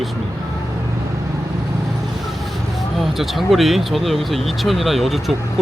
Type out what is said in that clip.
있습니다. 아, 저 장거리 저도 여기서 이천이나 여주 쪽.